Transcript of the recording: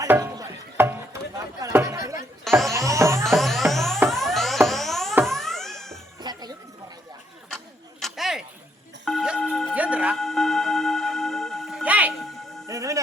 ஏய், ஏந்திரா. ஏய்.